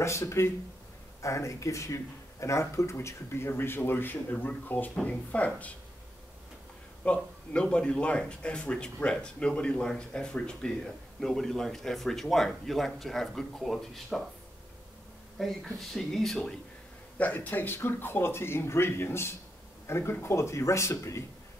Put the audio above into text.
Recipe, and it gives you an output which could be a resolution, a root cause being found. Well, nobody likes average bread, nobody likes average beer, nobody likes average wine. You like to have good quality stuff. And you could see easily that it takes good quality ingredients and a good quality recipe.